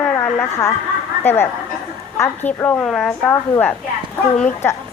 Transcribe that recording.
นั้นนะคะ แต่แบบ อัพคลิปลงนะก็คือแบบคือมิกจะ